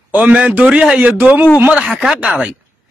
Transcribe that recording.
Oo maandooriyaha iyo doomuhu madaxa kaa qaaday.